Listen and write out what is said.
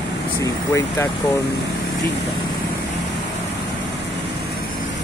50 con quinta.